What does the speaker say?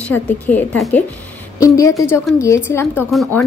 সাথে খেয়ে থাকে। ইন্ডিয়াতে যখন গিয়েছিলাম তখন।